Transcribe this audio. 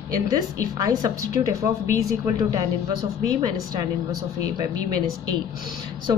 In this, if I substitute f of b is equal to tan inverse of b minus tan inverse of a by b minus a. So